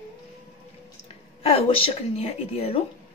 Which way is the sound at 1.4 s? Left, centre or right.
Left.